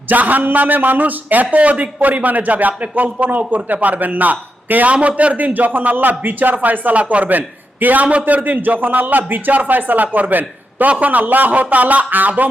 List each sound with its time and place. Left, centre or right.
0.1 s a man's voice: right